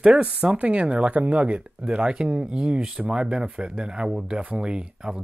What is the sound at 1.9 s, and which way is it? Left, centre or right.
Speech, right.